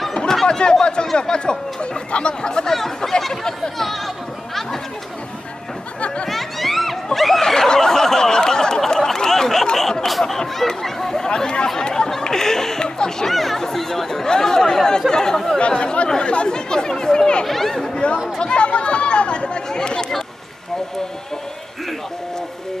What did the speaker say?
물에 빠져요, 빠져 그냥 빠져. 다만. 아니야.